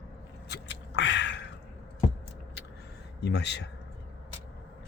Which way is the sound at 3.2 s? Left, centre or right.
Left.